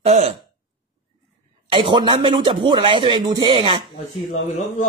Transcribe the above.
ไอคนนั้นไม่รู้จะพูดอะไรให้ตัวเองดูเท่ไง เราฉีดเราไปรถ